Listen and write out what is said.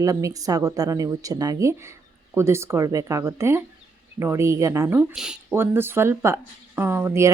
Mix ಆಗೋ ಥರ ನೀವು ಚೆನ್ನಾಗಿ ಕುದಿಸ್ಕೊಳ್ಬೇಕಾಗುತ್ತೆ. ನೋಡಿ, ಈಗ ನಾನು ಒಂದು ಸ್ವಲ್ಪ ಒಂದು.